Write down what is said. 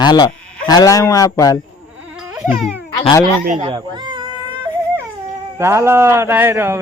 હાલો હાલ, હું આપું, હાલ હાલ, હું બીજું આપું. ચાલો ડાયરો.